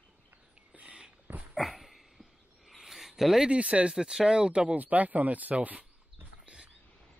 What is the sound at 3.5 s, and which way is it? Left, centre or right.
Speech, right.